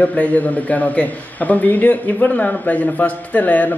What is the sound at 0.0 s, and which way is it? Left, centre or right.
A man's voice, left.